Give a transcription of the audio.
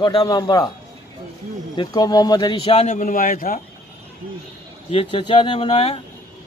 छोटा इमामबाड़ा जिसको मोहम्मद अली शाह ने बनवाया था, ये चचा ने बनाया।